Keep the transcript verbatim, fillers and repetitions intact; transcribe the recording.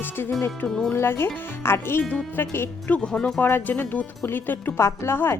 মিষ্টির জন্য একটু নুন লাগে। আর এই দুধটাকে একটু ঘন করার জন্য, দুধ পুলি তো একটু পাতলা হয়।